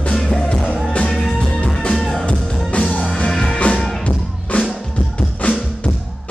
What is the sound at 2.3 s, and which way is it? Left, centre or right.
Music, left.